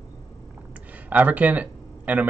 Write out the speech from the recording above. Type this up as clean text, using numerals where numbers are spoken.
African and